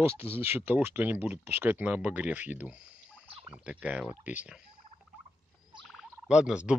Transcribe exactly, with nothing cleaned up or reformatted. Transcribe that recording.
Просто за счет того, что они будут пускать на обогрев еду. Вот такая вот песня. Ладно, с добрым.